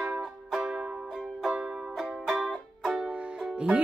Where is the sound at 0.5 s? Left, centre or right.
Centre.